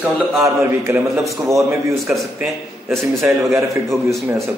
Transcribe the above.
का मतलब armour vehicle है, मतलब उसको वॉर में भी यूज कर सकते हैं, जैसे मिसाइल वगैरह फिट होगी उसमें ऐसा।